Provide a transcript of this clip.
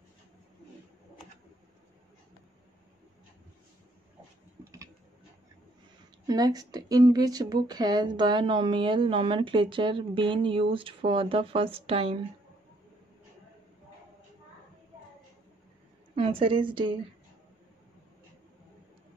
Next, in which book has binomial nomenclature been used for the first time? Answer is D.